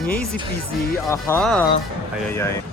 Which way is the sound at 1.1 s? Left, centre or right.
Centre.